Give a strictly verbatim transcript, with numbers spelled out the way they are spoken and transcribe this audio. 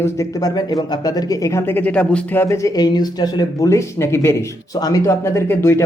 News দেখতে পারবেন এবং আপনাদেরকে এখান থেকে যেটা বুঝতে হবে যে এই নিউজটা আসলে বুলিশ নাকি বেরিশ। সো আমি তো আপনাদেরকে দুইটা।